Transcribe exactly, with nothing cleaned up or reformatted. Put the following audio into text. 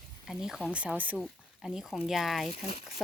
อันนี้ของสาวสุ อันนี้ของยายทั้ง